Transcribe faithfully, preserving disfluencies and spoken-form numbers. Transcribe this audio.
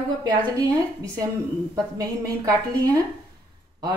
हुआ प्याज लिए हैं, इसे हम महीन महीन काट लिए हैं। और।